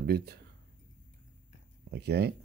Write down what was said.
Bit. Okay.